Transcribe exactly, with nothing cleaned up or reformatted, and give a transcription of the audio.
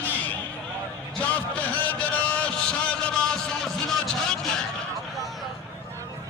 जाफते हैं जनाब शाह नवाज साहब, जिला झंग।